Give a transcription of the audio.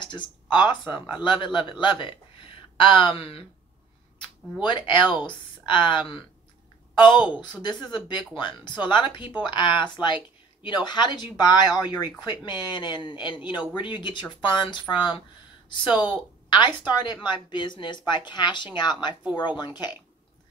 Just awesome. I love it, love it, love it. What else? Oh, so this is a big one. So a lot of people ask, like, you know, how did you buy all your equipment and you know, where do you get your funds from? So I started my business by cashing out my 401k.